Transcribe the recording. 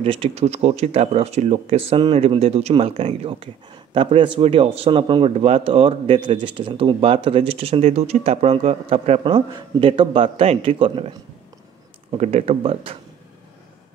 District choose କରୁଛି। ତାପରେ ଆସୁଛି ଲୋକେସନ୍, ଏଠି ମୁଁ ଦେଇଦେଉଛି ମାଲକାନଗିରି। ଓକେ, ତାପରେ ଆସିବ ଏଠି ଅପସନ୍ ଆପଣଙ୍କ ବାର୍ଥ ଅର୍ ଡେଥ୍ ରେଜିଷ୍ଟ୍ରେସନ୍। ତ ମୁଁ ବାର୍ଥ ରେଜିଷ୍ଟ୍ରେସନ୍ ଦେଇଦେଉଛି। ତାପରେ ଆପଣ ଡେଟ୍ ଅଫ୍ ବାର୍ଥଟା ଏଣ୍ଟ୍ରି କରିନେବେ। Okay, date of birth.